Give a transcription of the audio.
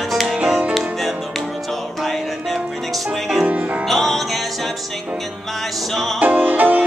Singing, then the world's alright and everything's swinging, long as I'm singing my song.